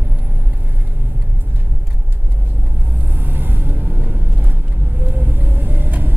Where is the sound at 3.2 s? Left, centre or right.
Right.